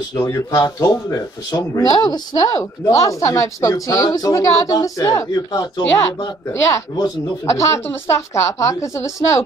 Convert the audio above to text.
Snow, you parked over there for some reason. No, the snow. No, last time I spoke to you was regarding the snow. You parked over the back there. Yeah. It wasn't nothing. I parked on the staff car park because of the snow.